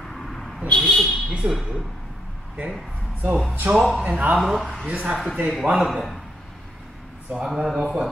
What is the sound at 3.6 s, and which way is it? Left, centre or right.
Speech, right.